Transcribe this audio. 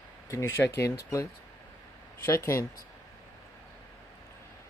Can you shake hands, please? Shake hands.